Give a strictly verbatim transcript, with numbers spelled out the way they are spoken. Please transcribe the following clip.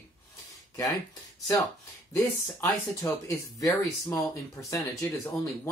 Okay, so this isotope is very small in percentage. It is only one.